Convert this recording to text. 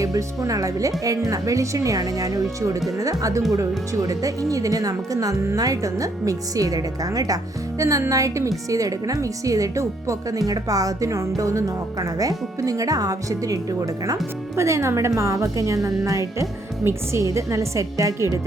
Table spoon അളവിൽ എണ്ണ, വെളിച്ചെണ്ണയാണ് ഞാൻ ഒഴിച്ചു കൊടുക്കുന്നത്. അതും കൂടെ ഒഴിച്ചു കൊടുത്ത് ഇനി ഇതിനെ നമുക്ക് നന്നായിട്ടൊന്ന് മിക്സ് ചെയ്തെടുക്കാം കേട്ടോ. ഇത് നന്നായിട്ട് മിക്സ് ചെയ്തെടുക്കണം. മിക്സ് ചെയ്തിട്ട് ഉപ്പൊക്കെ നിങ്ങളുടെ പാകത്തിനുണ്ടോ എന്ന് നോക്കണവേ. ഉപ്പ് നിങ്ങളുടെ ആവശ്യത്തിന് ഇട്ട് കൊടുക്കണം. അപ്പോൾ അതേ നമ്മുടെ മാവൊക്കെ ഞാൻ നന്നായിട്ട് മിക്സ് ചെയ്ത് നല്ല സെറ്റാക്കി എടുത്തിട്ടുണ്ട്.